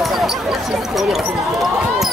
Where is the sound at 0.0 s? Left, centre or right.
Centre.